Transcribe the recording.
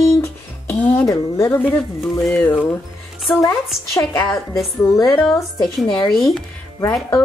And a little bit of blue. So let's check out this little stationery right.